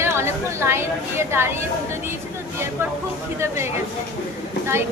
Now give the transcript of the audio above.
অনেকক্ষণ লাইন দিয়ে দাঁড়িয়ে পুজো দিয়েছি, তো দেওয়ার পর খুব খিদে পেয়ে গেছে, তাই।